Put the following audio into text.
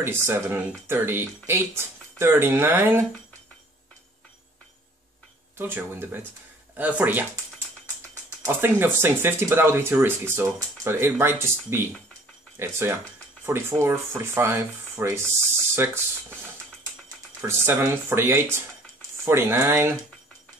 37, 38, 39. Told you I win the bet. 40, yeah. I was thinking of saying 50, but that would be too risky, so... But it might just be it, so yeah. 44, 45, 46, 47, 48, 49.